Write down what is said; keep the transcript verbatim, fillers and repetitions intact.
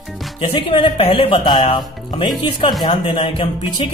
जैसे कि मैंने पहले बताया, हमें एक चीज का ध्यान देना है कि हम पीछे।